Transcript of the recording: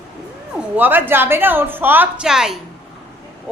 ও আবার যাবে না, ওর সব চাই।